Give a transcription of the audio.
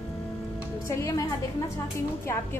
तो चलिए मैं यहाँ देखना चाहती हूँ कि आपके।